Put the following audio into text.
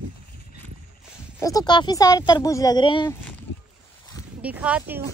दोस्तों काफी सारे तरबूज लग रहे हैं, दिखाती हूँ।